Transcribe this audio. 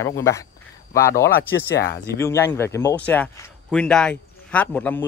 Móc nguyên bản. Và đó là chia sẻ review nhanh về cái mẫu xe Hyundai H150.